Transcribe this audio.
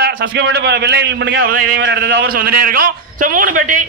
Subscribe பண்ணிட்டு bell icon பண்ணுங்க. அப்பதான் இதே மாதிரி அடுத்த ஆஃபர்ஸ் வந்துட்டே இருக்கும். ஸோ 3 பெட்டி.